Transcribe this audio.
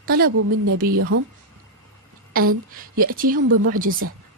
طلبوا من نبيهم أن يأتيهم بمعجزة.